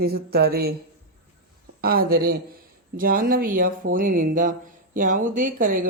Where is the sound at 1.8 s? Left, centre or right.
Right.